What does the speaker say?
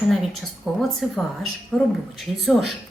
Навіть частково це ваш робочий зошит.